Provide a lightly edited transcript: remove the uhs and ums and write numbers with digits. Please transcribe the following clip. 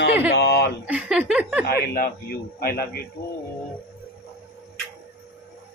Lal, I love you, I love you too.